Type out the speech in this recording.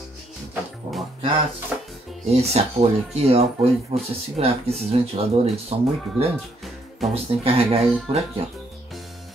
Vou colocar esse apoio aqui, é o apoio de você segurar, porque esses ventiladores eles são muito grandes, então você tem que carregar ele por aqui, ó.